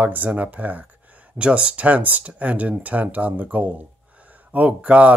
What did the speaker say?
In a pack, just tensed and intent on the goal. Oh God,